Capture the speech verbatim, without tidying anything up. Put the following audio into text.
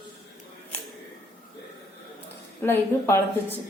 இல்லை, இது பழுத்துச்சு.